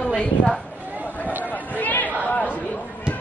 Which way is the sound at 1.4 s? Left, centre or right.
Left.